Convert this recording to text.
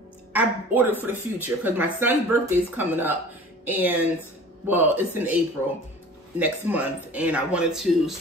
I ordered for the future because my son's birthday is coming up, and well, it's in April next month, and I wanted to